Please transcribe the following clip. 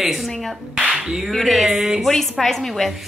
Coming up. Few days. What are you surprising me with?